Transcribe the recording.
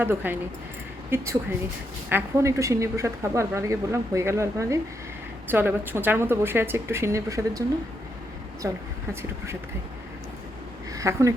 প্রসাদও খাইনি, কিচ্ছু খাইনি। এখন একটু সিন্নি প্রসাদ খাবো। আলপনাদিকে বললাম হয়ে গেল আলপনাদি, চলো এবার ছোঁচার মতো বসে আছে একটু সিন্নি প্রসাদের জন্য, চলো আজকে একটু প্রসাদ খাই। এখন।